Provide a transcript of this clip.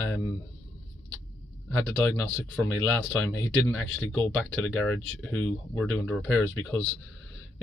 had the diagnostic for me last time, he didn't actually go back to the garage who were doing the repairs because